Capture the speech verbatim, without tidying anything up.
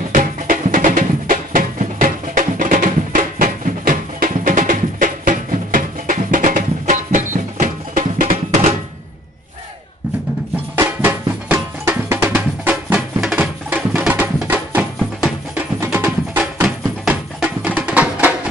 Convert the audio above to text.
(no speech)